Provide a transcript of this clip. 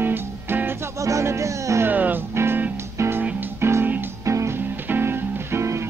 That's what we're gonna do.